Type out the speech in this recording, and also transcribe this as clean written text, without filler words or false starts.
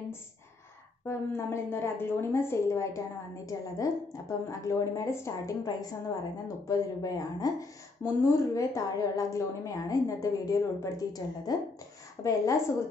അപ്പം നമ്മൾ ഇന്നൊരു അഗ്ലോണിമ സെയിലുമായിട്ടാണ് വന്നിട്ടുള്ളത്. അപ്പം അഗ്ലോണിമയുടെ സ്റ്റാർട്ടിംഗ് പ്രൈസ് എന്ന് പറയുന്നത് 30 രൂപയാണ്. 300 രൂപയെ താഴെയുള്ള അഗ്ലോണിമയാണ് ഇന്നത്തെ വീഡിയോയിൽ ഉൾപ്പെടുത്തിയിട്ടുള്ളത്. അപ്പോൾ എല്ലാ സുഹൃത്തുക്കളും.